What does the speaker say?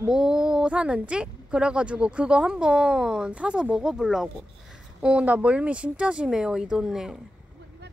뭐 사는지? 그래가지고 그거 한번 사서 먹어보려고. 나 멀미 진짜 심해요, 이 동네.